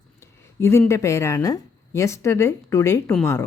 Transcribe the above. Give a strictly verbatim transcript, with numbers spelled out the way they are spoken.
ഇതിന്റെ പേരാണ് yesterday, today, tomorrow.